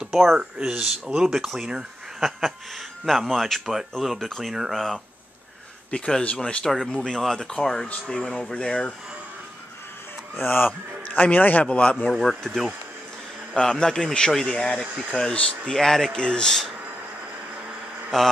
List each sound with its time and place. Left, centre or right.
0.0 s speech: centre
2.2 s speech: centre
5.9 s a man's voice: centre
8.5 s a man's voice: left
10.3 s a man's voice: left
12.1 s speech: centre
13.6 s a man's voice: centre
18.1 s a man's voice: centre